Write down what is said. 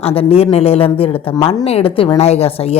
அந்த நீர்நிலையிலேருந்து எடுத்த மண்ணை எடுத்து விநாயகர் செய்ய.